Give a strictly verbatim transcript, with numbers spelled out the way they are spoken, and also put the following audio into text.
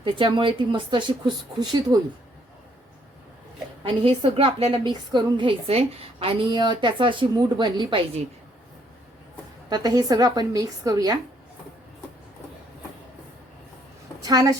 त्याच्यामुळे ती मस्त अशी खुसखुशीत होईल. आणि हे सगळं आपल्याला मिक्स करून घ्यायचं आहे आणि त्याचं अशी मूठ बनली पाहिजे. तर आता हे सगळं आपण मिक्स करूया. छान अशी.